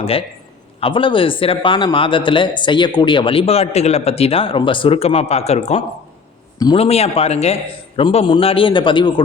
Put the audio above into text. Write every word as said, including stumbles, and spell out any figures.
அவ்வளவு சிறப்பான மாதத்தில் செய்யக்கூடிய வழிபாட்டுகளை பற்றி தான் ரொம்ப சுருக்கமாக பார்க்க இருக்கோம். முழுமையாக பாருங்கள். ரொம்ப முன்னாடியே இந்த பதிவு.